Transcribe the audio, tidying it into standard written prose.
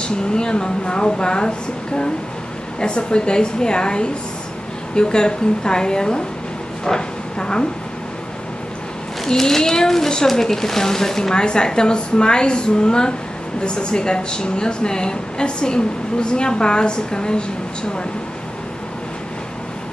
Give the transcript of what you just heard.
Normal, básica. Essa foi R$ 10. Eu quero pintar ela, tá? E deixa eu ver o que que temos aqui mais. Ah, temos mais uma dessas regatinhas, né? É assim, blusinha básica, né, gente? Olha.